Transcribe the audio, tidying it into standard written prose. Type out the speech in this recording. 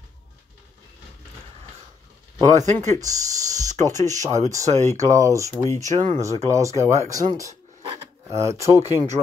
Well, I think it's Scottish. I would say Glaswegian. There's a Glasgow accent. Talking